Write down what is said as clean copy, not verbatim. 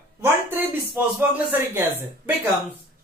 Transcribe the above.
1,3-bisphosphoglyceric acid becomes